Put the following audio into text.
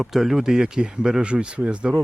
Тобто люди, які бережуть своє здоров'я.